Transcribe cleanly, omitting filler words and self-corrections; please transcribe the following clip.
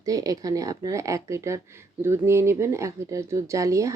এখানে আপনারা 1 লিটার দুধ নিয়ে নেবেন। 1 লিটার দুধ জ্বালিয়ে।